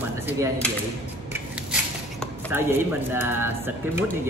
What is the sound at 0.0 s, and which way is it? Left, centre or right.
Typewriter, centre.